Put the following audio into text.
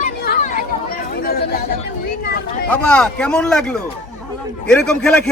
বাবা, কেমন লাগলো এরকম খেলা?